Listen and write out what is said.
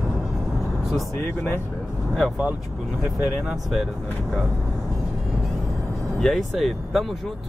Sossego, né? É, eu falo, tipo, não referendo às férias, né, no caso. E é isso aí, tamo junto.